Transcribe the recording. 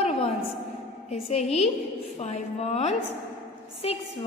Ones, ऐसे ही 5 ones, 6।